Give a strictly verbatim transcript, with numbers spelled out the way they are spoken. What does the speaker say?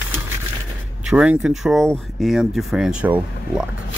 Terrain control and differential lock.